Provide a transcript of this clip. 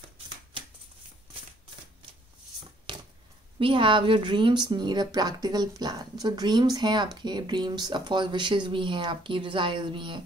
We have your dreams need a practical plan. So dreams हैं आपके, dreams of course wishes भी हैं आपकी, desires भी हैं।